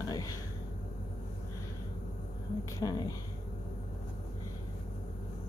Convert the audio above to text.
Okay.